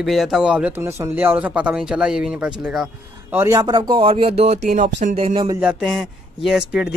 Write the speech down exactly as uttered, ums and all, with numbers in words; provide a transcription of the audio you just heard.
भेजा था वो आपने तुमने सुन लिया और उसे पता भी नहीं चला, ये भी नहीं पता चलेगा। और यहाँ पर आपको और भी दो तीन ऑप्शन देखने को मिल जाते हैं। ये स्पीड।